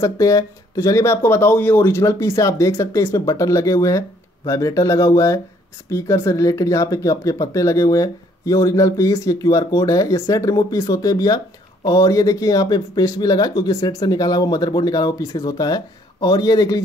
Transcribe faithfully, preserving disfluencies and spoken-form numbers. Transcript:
सकते हैं। तो चलिए मैं आपको बताऊँ, ये ओरिजिनल पीस है, आप देख सकते हैं इसमें बटन लगे हुए हैं, वाइब्रेटर लगा हुआ है, स्पीकर से रिलेटेड यहाँ पे आपके पत्ते लगे हुए हैं। ये ओरिजिनल पीस, ये Q R code है, ये set remove piece होते हैं भैया। और ये देखिए यहाँ पे पेस्ट भी लगा है क्योंकि सेट से निकाला हुआ मदरबोर्ड निकाला हुआ पीसेज होता है। और ये देख लीजिए।